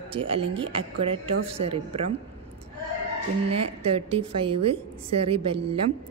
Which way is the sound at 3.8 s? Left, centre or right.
Centre.